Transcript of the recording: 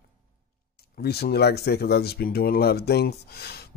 recently, like I said, because I've just been doing a lot of things.